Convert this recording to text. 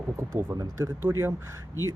Окупованим територіям і.